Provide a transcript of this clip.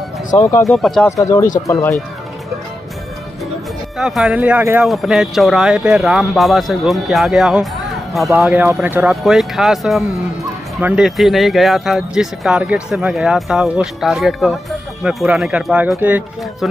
100 का दो, 50 का जोड़ी चप्पल भाई। तो फाइनली आ गया हूँ अपने चौराहे पे, राम बाबा से घूम के आ गया हूँ। अब आ गया हूँ अपने चौराहे। कोई खास मंडी थी नहीं, गया था जिस टारगेट से मैं गया था उस टारगेट को मैं पूरा नहीं कर पाया, क्योंकि।